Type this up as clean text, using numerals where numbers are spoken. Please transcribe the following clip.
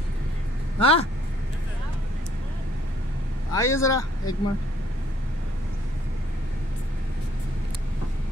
हाँ आइए ज़रा एक मिनट।